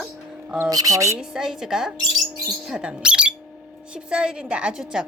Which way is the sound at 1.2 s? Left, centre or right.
Centre.